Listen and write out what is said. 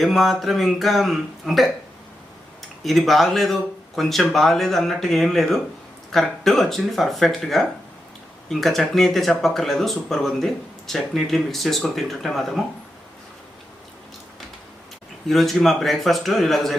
ఏమాత్రం ఇంకా అంటే ఇది బాగలేదు, కొంచెం బాగలేదు అన్నట్టుగా ఏం లేదు, కరెక్ట్ వచ్చింది పర్ఫెక్ట్గా. ఇంకా చట్నీ అయితే చెప్పక్కర్లేదు, సూపర్గా ఉంది. చట్నీ ఇడ్లీ మిక్స్ చేసుకొని తింటుంటే మాత్రము. ఈరోజుకి మా బ్రేక్ఫాస్ట్ ఇలాగ.